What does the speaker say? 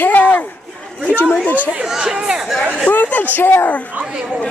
Chair. Could you move the chair? Move the chair.